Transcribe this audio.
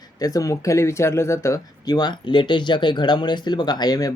त्याचं मुख्यालय विचारलं जातं किंवा लेटेस्ट ज्या काही घडामोडी असतील बघा, IMF.